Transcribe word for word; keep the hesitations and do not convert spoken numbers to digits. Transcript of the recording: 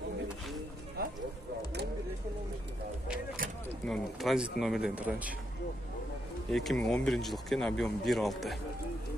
Мына транзит номерден турайынчы. Эки миң он биринчи жылкы экен, объем бир алты.